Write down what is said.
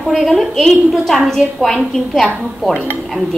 পড়ে গেল। এই দুটো চামিচের কয়েন কিন্তু এখনো পড়েনি, আমি।